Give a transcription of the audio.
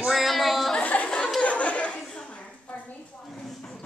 Grandma. Pardon me?